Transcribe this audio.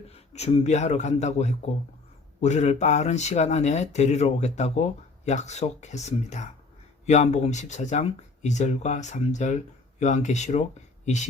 준비하러 간다고 했고 우리를 빠른 시간 안에 데리러 오겠다고 약속했습니다. 요한복음 14장 2절과 3절, 요한계시록